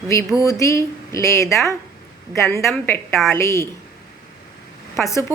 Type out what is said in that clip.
విభూది లేదా గంధం పెట్టాలి. పసుపు.